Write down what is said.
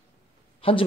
한지.